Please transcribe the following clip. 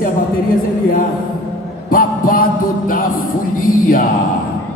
Baterias LA. Babado da Folia.